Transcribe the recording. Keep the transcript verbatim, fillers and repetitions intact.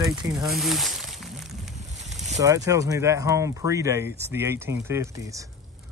eighteen hundreds. So that tells me that home predates the eighteen fifties.